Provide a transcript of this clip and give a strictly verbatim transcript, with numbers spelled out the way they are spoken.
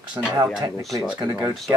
And how technically it's going to go together.